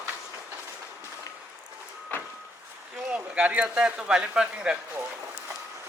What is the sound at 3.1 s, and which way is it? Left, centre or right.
Speech, centre.